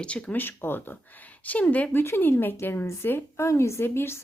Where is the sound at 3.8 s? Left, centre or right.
Left.